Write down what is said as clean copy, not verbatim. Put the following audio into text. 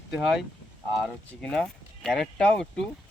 হয়। আর হচ্ছে কিনা ক্যারেটটাও একটু।